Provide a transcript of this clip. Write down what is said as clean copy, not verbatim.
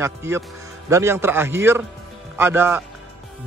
Penyakit. Dan yang terakhir ada.